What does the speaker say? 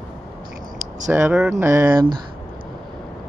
Saturn, and